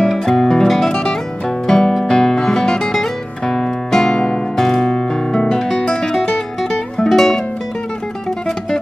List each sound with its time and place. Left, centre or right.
0.0 s music: centre
7.1 s music: centre